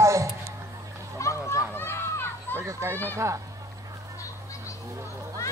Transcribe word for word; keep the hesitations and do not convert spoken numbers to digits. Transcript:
ไปไกลๆซ่า